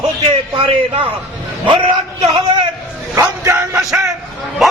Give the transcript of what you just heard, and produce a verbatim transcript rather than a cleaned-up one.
হতে পারে না। মনে রাখতে হবে, রমজান মাসে।